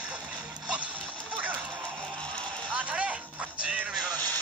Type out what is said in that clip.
当たれ。 GN メガラ。